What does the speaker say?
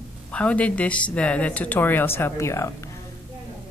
How did the tutorials help you out?